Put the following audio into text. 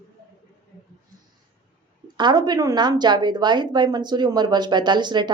આરોપીનું નામ જાવેદ વાહિદભાઈ મંસૂરી, ઉંમર વર્ષ 45, રહેઠાણ.